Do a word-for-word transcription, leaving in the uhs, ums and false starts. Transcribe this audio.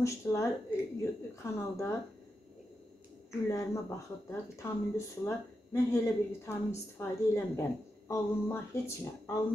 Yazmışdılar kanalda güllərimə baxıb da vitaminli sular. Mən elə bir vitamin istifadə eləmirəm. Alınma heç nə. Alınma.